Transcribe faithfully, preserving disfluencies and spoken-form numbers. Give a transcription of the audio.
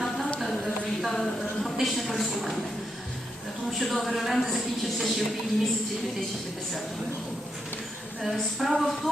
Та, та, та фактичне користування. Тому що договір оренди закінчився ще в квітні місяці дві тисячі десятого року. Е, Справа в тому,